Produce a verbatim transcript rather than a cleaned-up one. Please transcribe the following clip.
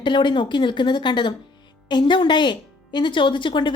ഞെട്ടലോടെ നോക്കി നിൽക്കുന്നത് കണ്ടതും എന്താ ഉണ്ടായേ എന്ന് ചോദിച്ചുകൊണ്ട്.